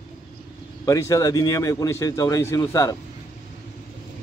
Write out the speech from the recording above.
परिषद अधिनियम 1984 नुसार.